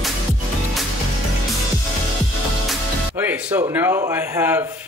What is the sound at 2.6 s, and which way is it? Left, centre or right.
Speech, centre.